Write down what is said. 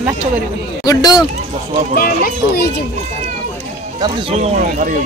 ନାଚ କରିବୁ। ଗୁଡ୍ଡୁ।